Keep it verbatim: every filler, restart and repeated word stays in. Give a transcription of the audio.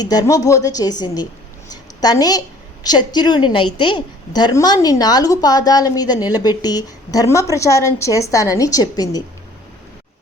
ధర్మబోధ చేసింది. తనే క్షత్రియుడినైతే ధర్మాన్ని నాలుగు పాదాల మీద నిలబెట్టి ధర్మ ప్రచారం చేస్తానని చెప్పింది.